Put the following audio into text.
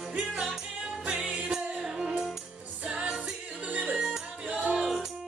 Here I am, baby. Signed, sealed, delivered. I'm yours.